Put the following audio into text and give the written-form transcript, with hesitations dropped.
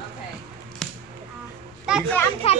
Okay. That's it. I'm catching.